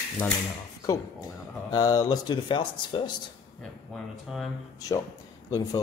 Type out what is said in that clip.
9.5. Cool. All out at half. Let's do the Fausts first. Yep, one at a time. Sure. Looking for